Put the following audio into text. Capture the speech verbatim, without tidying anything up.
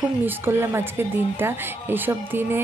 খুব মিস করলাম আজকের দিনটা। এইসব দিনে।